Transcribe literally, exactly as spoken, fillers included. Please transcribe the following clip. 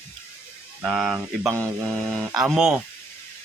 ng ibang amo.